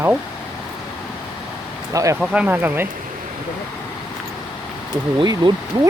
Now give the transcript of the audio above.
เราแอบเข้าข้างทางกันไหม โอ้โหลุ้นลุ้น